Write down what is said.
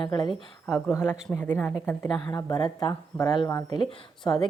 ದಿನಗಳಲ್ಲಿ ಗೃಹಲಕ್ಷ್ಮಿ 16ನೇ ಕಂತಿನ ಹಣ ಬರುತ್ತಾ ಬರಲ್ವಾ ಅಂತೇಳಿ. ಸೊ ಅದಕ್ಕೆ.